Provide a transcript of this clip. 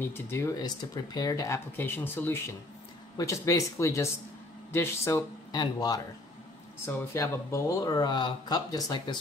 Need to do is to prepare the application solution, which is basically just dish soap and water. So if you have a bowl or a cup just like this